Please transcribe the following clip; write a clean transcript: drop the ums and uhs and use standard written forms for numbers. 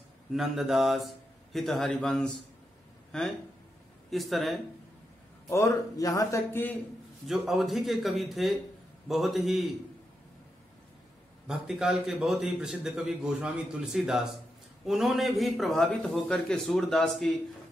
नंददास, हित हरिवंश हैं, इस तरह। और यहाँ तक कि जो अवधि के कवि थे, बहुत ही भक्तिकाल के बहुत ही प्रसिद्ध कवि गोस्वामी तुलसीदास, उन्होंने भी प्रभावित होकर के सूरदास की